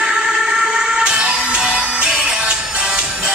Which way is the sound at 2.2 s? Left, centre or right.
Right.